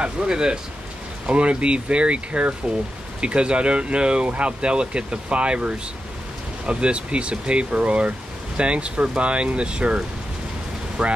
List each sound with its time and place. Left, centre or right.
0.0 s speech: centre